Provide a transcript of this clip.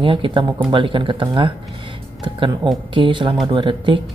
Kita mau kembalikan ke tengah, tekan OK selama 2 detik.